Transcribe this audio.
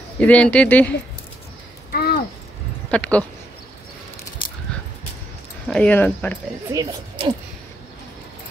ఇదేంటి ఇది? పట్టుకో. అయ్యో, నాది పడిపోయింది.